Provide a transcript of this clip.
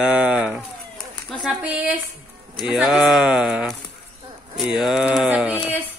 Mas Hafiz. Iya. Iya. Mas Hafiz.